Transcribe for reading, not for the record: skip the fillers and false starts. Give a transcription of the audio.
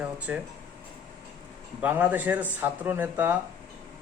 হচ্ছে বাংলাদেশের ছাত্র নেতা।